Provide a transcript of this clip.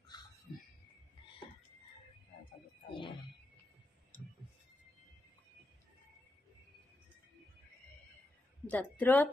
Yeah. The truth.